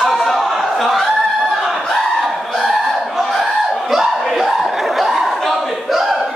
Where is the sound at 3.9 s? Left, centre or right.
Centre.